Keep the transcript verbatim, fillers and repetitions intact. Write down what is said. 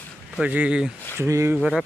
પછી જોઈએ વરાપ.